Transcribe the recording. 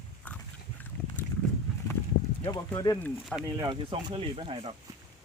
เดี๋ยวบอกเธอเด่นอันนี้แล้วสิส่งเคอรี่ไปให้ดอก